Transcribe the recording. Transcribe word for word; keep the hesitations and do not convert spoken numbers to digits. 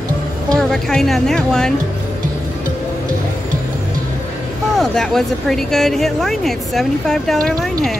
Four of a kind on that one. Oh, that was a pretty good hit line hit, seventy-five dollar line hit.